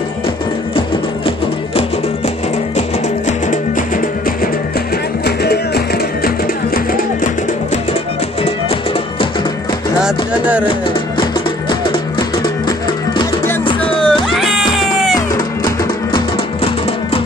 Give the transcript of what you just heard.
Natjanare.